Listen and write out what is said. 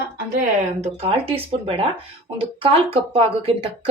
ಅಂದರೆ ಒಂದು ಕಾಲು tea spoon ಬೇಡ, ಒಂದು ಕಾಲು ಕಪ್ ಆಗೋಕ್ಕಿಂತ.